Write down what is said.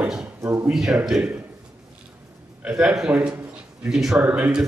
Where we have data. At that point, you can chart it many different